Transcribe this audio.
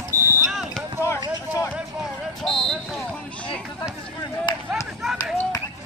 Red ball, red ball, red ball, red ball, red ball. Hey, just like the scrimmage. Stop it, stop it!